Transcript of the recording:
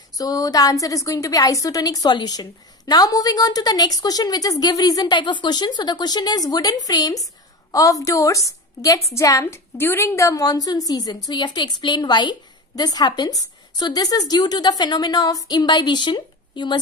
So the answer is going to be isotonic solution. Now moving on to the next question, which is give reason type of question. So the question is, wooden frames of doors gets jammed during the monsoon season. So you have to explain why this happens. So this is due to the phenomena of imbibition. You must